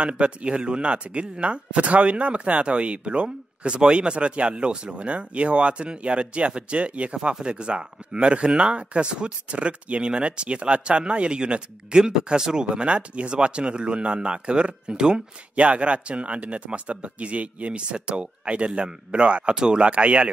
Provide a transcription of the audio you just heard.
በት የህልውና ትግልና ፍትሐዊና ምክንያታዊ ብሎም ህዝባዊ መሰረት ያለው ስለሆነ የህወሓትን ያረጀ ያፈጀ የከፋፍለህ ግዛ መርህና ከስሁት ትርክት የሚመነጭ የጥላቻና የልዩነት ግንብ ከስሩ በመናድ የህዝባችንን ህልውናና ክብር እንዲሁም የሀገራችንን አንድነት ማስጠበቅ ጊዜ የሚሰጠው አይደለም ብለዋል አቶ ላቀ አያሌው።